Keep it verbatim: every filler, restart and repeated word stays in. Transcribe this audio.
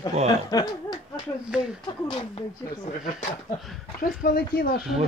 Впав. А що збив? Куру збив чи що? Щось полетіло, що.